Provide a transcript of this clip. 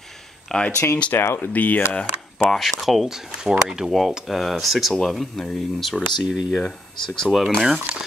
I changed out the Bosch Colt for a DeWalt 611. There you can sort of see the 611 there.